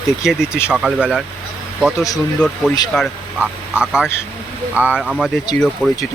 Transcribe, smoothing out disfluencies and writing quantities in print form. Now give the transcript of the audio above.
দেখিয়ে দিচ্ছি সকালবেলার কত সুন্দর পরিষ্কার আকাশ আর আমাদের চিরপরিচিত।